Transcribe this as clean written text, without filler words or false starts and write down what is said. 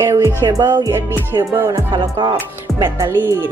AV cable USB cable นะคะ แล้วก็แบตเตอรี่